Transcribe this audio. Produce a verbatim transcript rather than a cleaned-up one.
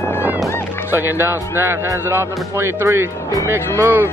Second down snap, hands it off number twenty-three. He makes a move.